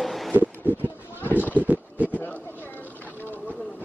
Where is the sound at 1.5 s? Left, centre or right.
Right.